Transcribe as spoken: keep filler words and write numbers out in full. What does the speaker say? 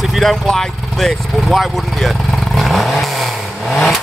If you don't like this, but why wouldn't you?